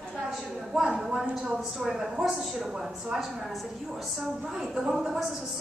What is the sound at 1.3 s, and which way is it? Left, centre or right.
A woman's voice, centre.